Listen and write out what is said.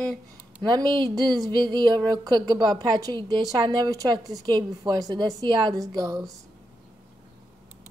Let me do this video real quick about Petri Dish. I never tried this game before, so let's see how this goes.